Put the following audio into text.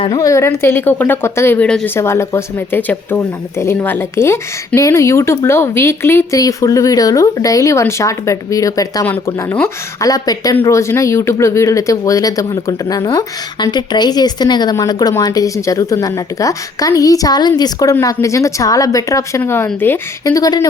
ఎవరైనా తెలియకోకుండా కొత్తగా ఈ వీడియో చూసే వాళ్ళ కోసం అయితే చెప్తూ ఉన్నాను, తెలియని వాళ్ళకి. నేను యూట్యూబ్లో వీక్లీ 3 ఫుల్ వీడియోలు, daily 1 short video పెడతామనుకున్నాను. అలా పెట్టని రోజున యూట్యూబ్లో వీడియోలు అయితే వదిలేద్దాం అనుకుంటున్నాను. అంటే ట్రై చేస్తేనే కదా మనకు కూడా మానిటైజేషన్ జరుగుతుంది అన్నట్టుగా. కానీ ఈ ఛాలెంజ్ తీసుకోవడం నాకు నిజంగా చాలా బెటర్ ఆప్షన్గా ఉంది. ఎందుకంటే నేను